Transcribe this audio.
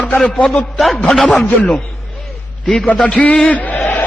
সরকারের পদত্যাগ ঘটাবার জন্য। কি কথা ঠিক?